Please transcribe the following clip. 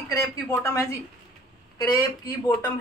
Crepe की bottom है जी, crepe की बॉटम।